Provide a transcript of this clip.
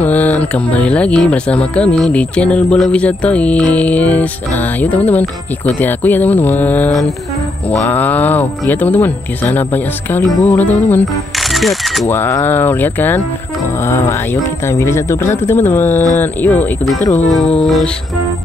Kembali lagi bersama kami di channel Bola Bisa Toys. Ayo teman-teman, ikuti aku ya teman-teman. Wow, lihat teman-teman, di sana banyak sekali bola teman-teman. Lihat, wow, lihat kan? Wow, ayo kita ambil satu persatu teman-teman. Yuk ikuti terus.